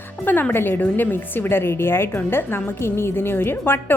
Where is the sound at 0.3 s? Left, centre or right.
Left.